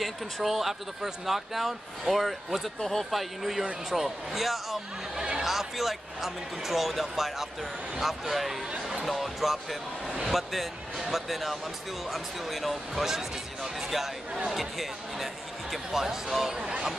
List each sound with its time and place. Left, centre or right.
0.0 s speech: centre
8.7 s speech: centre
9.0 s speech: centre
16.5 s speech: right